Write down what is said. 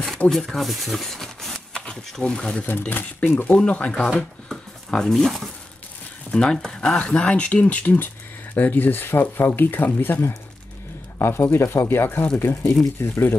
Oh, hier ist Kabelzeugs. Das wird Stromkabel sein, denke ich. Bingo. Oh, noch ein Kabel. HDMI. Nein. Ach, nein, stimmt, stimmt. Dieses VG-Kabel, wie sagt man? AVG oder VGA-Kabel, gell? Irgendwie dieses blöde.